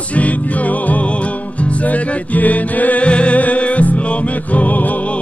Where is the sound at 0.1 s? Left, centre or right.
Left.